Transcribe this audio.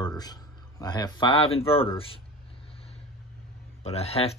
I have 5 inverters, but I have